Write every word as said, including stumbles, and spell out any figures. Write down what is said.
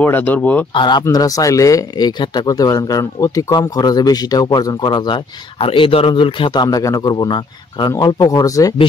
ধরবো। আর আপনারা চাইলে এই ক্ষেতটা করতে পারেন, কারণ অতি কম খরচে বেশিটা উপার্জন করা যায়। আর এই ধরনের ক্ষেত আমরা কেন করব না, কারণ অল্প খরচে বেশি।